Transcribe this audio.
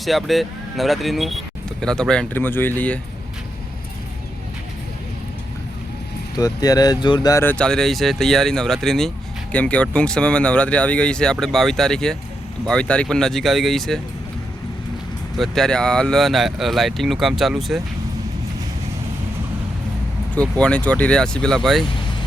છે આપણે નવરાત્રિનું. તો પહેલાં તો આપણે એન્ટ્રીમાં જોઈ લઈએ. તો અત્યારે જોરદાર ચાલી રહી છે તૈયારી નવરાત્રિની, કેમ કે હવે ટૂંક સમયમાં નવરાત્રિ આવી ગઈ છે આપણે 22 તારીખે. તો 22 તારીખ પણ નજીક આવી ગઈ છે. તો અત્યારે હાલ લાઇટિંગનું કામ ચાલુ છે. જો પોણી ચોટી રહ્યા છે પેલા ભાઈ.